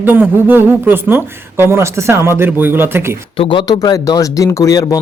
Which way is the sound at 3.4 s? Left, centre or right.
Left.